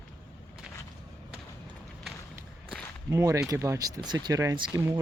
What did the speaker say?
Море, яке бачите, це Тірренське море.